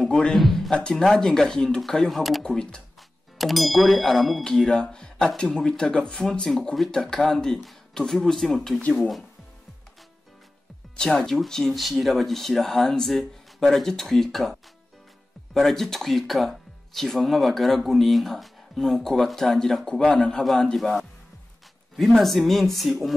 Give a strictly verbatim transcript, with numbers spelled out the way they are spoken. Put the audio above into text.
Umugore ati: "Nanjye ngahindukayo nkagukubita." Umugore aramubwira ati: "Nkubita agapfunsi ngukubita kandi tuve ibuzimu tujye ibuntu." Cya gihu cy'inshira bagishyira hanze, baragitwika, baragitwika, kivamo abagaragu n'inka. Nuko batangira kubana nk'abandi bantu. Bimaze iminsi.